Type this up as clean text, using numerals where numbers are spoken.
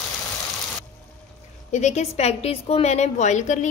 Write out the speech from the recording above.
ये देखिए स्पैगटीज़ को मैंने बॉईल कर लिया।